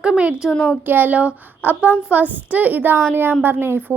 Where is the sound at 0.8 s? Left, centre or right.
Right.